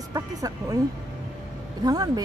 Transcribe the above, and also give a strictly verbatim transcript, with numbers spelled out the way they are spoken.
Practice ako eh. Kinahanglan ba?